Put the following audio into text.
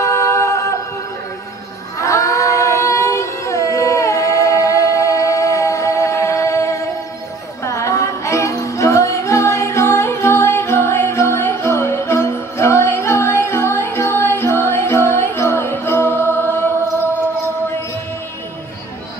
Anh về bạn em rồi rồi rồi rồi rồi rồi rồi rồi rồi rồi rồi rồi rồi rồi rồi rồi.